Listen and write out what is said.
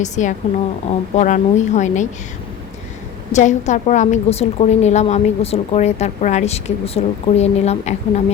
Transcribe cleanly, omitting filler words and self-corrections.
এখনও পরানোই হয় নাই। যাই হোক, তারপর আমি গোসল করে নিলাম। আমি গোসল করে তারপর আরিশকে গোসল করিয়ে নিলাম। এখন আমি